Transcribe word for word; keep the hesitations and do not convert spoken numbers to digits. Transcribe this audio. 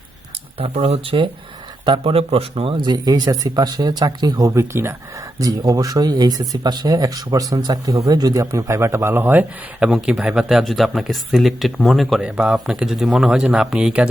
তারপরে হচ্ছে তারপরে প্রশ্ন যে এইচএসসি পাশে চাকরি হবে কি না? জি, অবশ্যই এইচএসসি পাশে একশো পার্সেন্ট চাকরি হবে, যদি আপনি ভাইভাটা ভালো হয় এবং কি ভাইভাতে আর যদি আপনাকে সিলেক্টেড মনে করে বা আপনাকে যদি মনে হয় যে না, আপনি এই কাজে।